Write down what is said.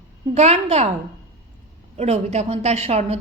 গান গাও। রবি তখন তার স্বর্ণ।